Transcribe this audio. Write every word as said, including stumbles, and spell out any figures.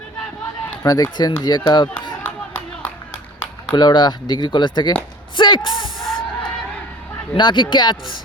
আপনারা দেখছেন Zia cup Kulaura degree college থেকে। সিক্স নাকি ক্যাচ?